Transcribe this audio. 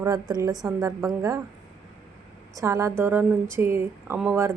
నవరాత్రుల సందర్భంగా చాలా దూరం నుంచి అమ్మవారి.